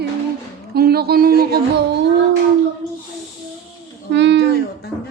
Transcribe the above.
Ang laki nung nakabaon. Joy, oh, tanggal.